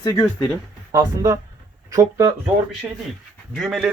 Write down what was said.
Size göstereyim. Aslında çok da zor bir şey değil. Düğmeleri